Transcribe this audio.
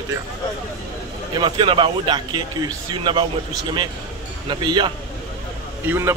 E m antre nan bawo Daken ke se youn nan bawo mwen plis renmen nan peyi a. E youn nan.